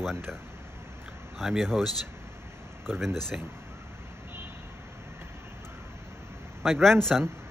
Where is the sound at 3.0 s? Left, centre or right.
Centre.